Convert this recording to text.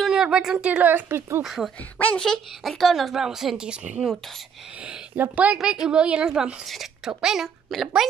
Junior, ve tranquilo los pitufos. Bueno, sí, al cabo nos vamos en 10 minutos. Lo puedes ver y luego ya nos vamos. Bueno, me lo pueden.